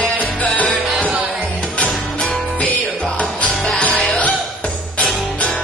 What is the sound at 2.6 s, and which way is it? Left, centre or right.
Music, left.